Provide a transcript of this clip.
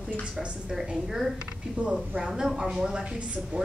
Expresses their anger, people around them are more likely to support.